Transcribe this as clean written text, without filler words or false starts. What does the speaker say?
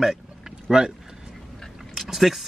Mac, right? 6.